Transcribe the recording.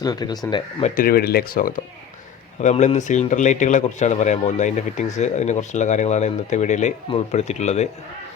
ഇലക്ട്രിക്കൽസിന്റെ മറ്റൊരു വീഡിയോയിലേക്ക് സ്വാഗതം. അപ്പോൾ നമ്മളിന്ന് സിലിണ്ടർ ലൈറ്റുകളെ കുറിച്ചാണ് പറയാൻ പോകുന്നത്. അതിന്റെ ഫിറ്റിങ്സ്, അതിനെക്കുറിച്ചുള്ള കാര്യങ്ങളാണ് ഇന്നത്തെ വീഡിയോയിൽ ഉൾപ്പെടുത്തിയിട്ടുള്ളത്.